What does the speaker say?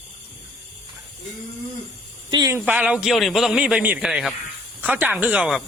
ที่จริงปลาเราเกียวนี่บ่ต้องมีใบมีดก็ได้ครับ เขาจ้างคือเก่าครับ